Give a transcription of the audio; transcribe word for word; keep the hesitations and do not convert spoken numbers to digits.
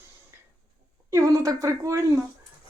І воно так прикольно.